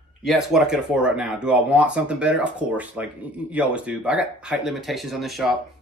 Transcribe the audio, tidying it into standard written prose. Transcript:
Yeah, it's what I could afford right now. Do I want something better? Of course, like you always do. But I got height limitations on this shop.